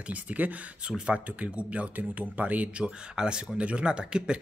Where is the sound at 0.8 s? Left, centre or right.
Centre.